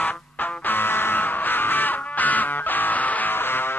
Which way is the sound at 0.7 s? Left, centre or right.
Left.